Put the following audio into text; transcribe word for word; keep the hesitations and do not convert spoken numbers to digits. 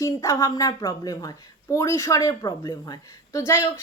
চিন্তাভাবনার প্রবলেম হয়, পরিসরের প্রবলেম হয়। তো যাই হোক।